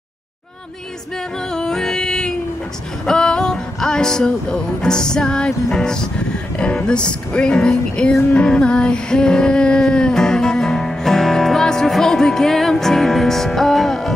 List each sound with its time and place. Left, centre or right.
1.5 s music: centre